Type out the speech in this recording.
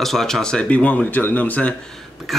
That's what I try to say. Be one with each other, you know what I'm saying? But